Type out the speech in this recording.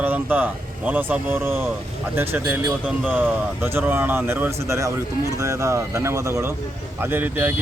ಆದಂಥ ಮೌಲಾ ಸಾಬ್ ಅವರು ಅಧ್ಯಕ್ಷತೆಯಲ್ಲಿ ಇವತ್ತೊಂದು ಧ್ವಜಾರೋಹಣ ನೆರವೇರಿಸಿದ್ದಾರೆ. ಅವರಿಗೆ ತುಂಬ ಹೃದಯದ ಧನ್ಯವಾದಗಳು. ಅದೇ ರೀತಿಯಾಗಿ.